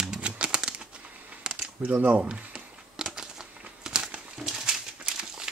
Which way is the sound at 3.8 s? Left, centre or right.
Centre.